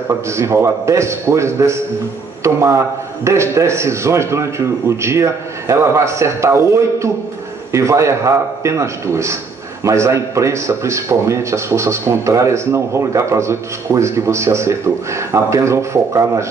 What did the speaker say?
Para desenrolar 10 coisas, tomar 10 decisões durante o dia, ela vai acertar 8 e vai errar apenas 2. Mas a imprensa, principalmente as forças contrárias, não vão ligar para as outras coisas que você acertou. Apenas vão focar nas